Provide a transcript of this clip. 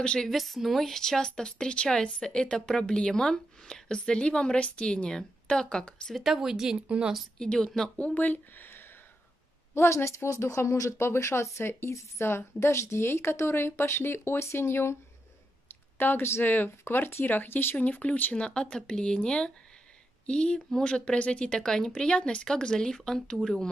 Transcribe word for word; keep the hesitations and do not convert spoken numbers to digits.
Также весной часто встречается эта проблема с заливом растения, так как световой день у нас идет на убыль, влажность воздуха может повышаться из-за дождей, которые пошли осенью. Также в квартирах еще не включено отопление, и может произойти такая неприятность, как залив антуриума.